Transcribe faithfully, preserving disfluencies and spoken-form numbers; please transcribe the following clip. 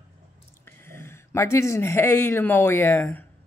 Maar dit is een hele mooie.